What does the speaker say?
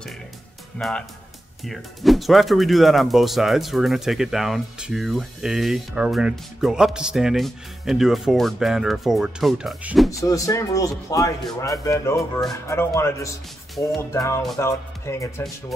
Rotating, not here. So after we do that on both sides, we're gonna take it down to we're gonna go up to standing and do a forward bend or a forward toe touch. So the same rules apply here. When I bend over, I don't wanna just fold down without paying attention to